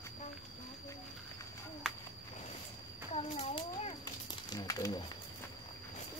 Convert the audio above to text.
Con này nha. Nè, tới rồi.